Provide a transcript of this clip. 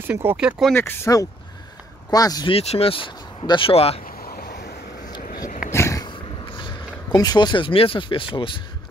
Sem qualquer conexão com as vítimas da Shoah. Como se fossem as mesmas pessoas.